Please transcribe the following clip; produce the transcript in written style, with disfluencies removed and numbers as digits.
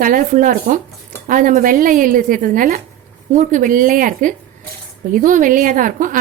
கலர்ஃபுல்லாக இருக்கும். அது நம்ம வெள்ளை எள்ளு சேர்த்ததுனால முறுக்கு வெள்ளையாக இருக்குது. இப்போ இதுவும் வெள்ளையாக தான் இருக்கும்.